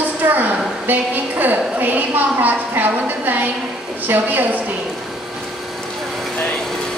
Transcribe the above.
Durham, Becky Cook, Katie Mahach, Calvin Devane, Shelby Osteen.